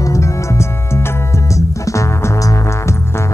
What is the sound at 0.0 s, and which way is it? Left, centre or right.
Music, left.